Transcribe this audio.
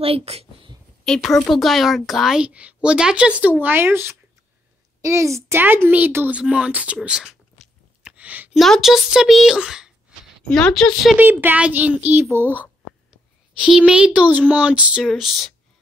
Like a purple guy or guy. Well, that's just the wires. And his dad made those monsters. Not just to be bad and evil. He made those monsters.